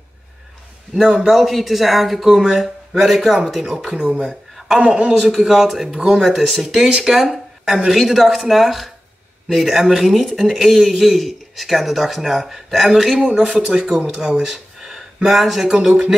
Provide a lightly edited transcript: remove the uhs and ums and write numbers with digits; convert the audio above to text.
Nou, in België te zijn aangekomen, werd ik wel meteen opgenomen. Allemaal onderzoeken gehad. Ik begon met de CT-scan, MRI de dag erna. Nee, de MRI niet, een EEG-scan de dag erna. De MRI moet nog voor terugkomen trouwens. Maar zij konden ook